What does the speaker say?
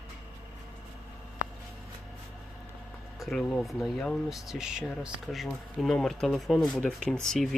Крило в наявності, ще раз кажу. І номер телефону буде в кінці.